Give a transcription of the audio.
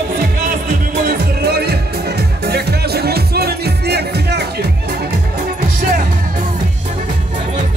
Всі газди, ви були здорові, як кажуть, гуцули міцні, як цвяхи. Ще!